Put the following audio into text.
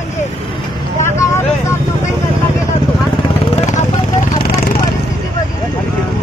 म्हणजे त्या काळानुसार जो काही करला गेला तो, पण आपण जर आत्ताची परिस्थिती बघितली.